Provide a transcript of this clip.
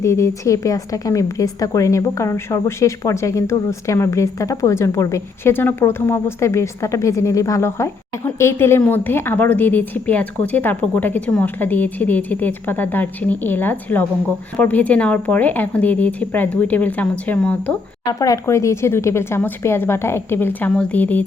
দিয়ে দিয়েছি। এই পেঁয়াজটাকে আমি ব্রেস্তা করে নেব, কারণ সর্বশেষ পর্যায়ে কিন্তু রোস্টে আমার ব্রেস্তাটা প্রয়োজন পড়বে, সেজন্য প্রথম অবস্থায় ব্রেস্তাটা ভেজে নিলেই ভালো হয়। এখন এই তেলের মধ্যে আবারও দিয়ে দিয়েছি পেঁয়াজ কুচি, তারপর গোটা কিছু মশলা দিয়েছি তেজপাতা, দারচিনি, এলাচ, লবঙ্গ। তারপর ভেজে নেওয়ার পরে এখন দিয়ে দিয়েছি প্রায় 2 টেবিল চামচের মতো। তারপর অ্যাড করে দিয়েছি 2 টেবিল চামচ পেঁয়াজ বাটা, 1 টেবিল চামচ দিয়ে দিয়েছি।